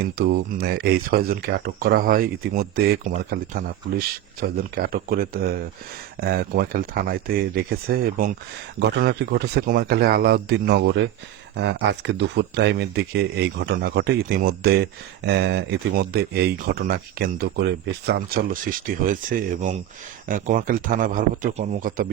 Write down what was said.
কিন্তু এই 6 জনকে আটক করা হয়। ইতিমধ্যে কুমারখালী থানা পুলিশ 6 জনকে আটক করে কুমারখালী থানাতে রেখেছে এবং ঘটনাটি ঘটেছে কুমারখালী আলাউদ্দিন নগরে। আজকে দুপুর টাইমের দিকে এই ঘটনা ঘটে। ইতিমধ্যে এই ঘটনাকে কেন্দ্র করে বেশ চাঞ্চল্য সৃষ্টি হয়েছে এবং কুমারখালী থানা ভারপ্রাপ্ত কর্মকর্তা।